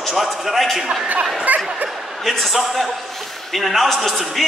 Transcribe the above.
Schwarze wieder reinkommen. Jetzt sagt er, wenn er raus muss zum